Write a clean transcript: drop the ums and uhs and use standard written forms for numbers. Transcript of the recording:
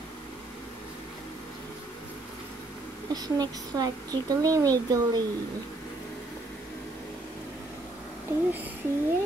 This makes like jiggly wiggly. Do you see it?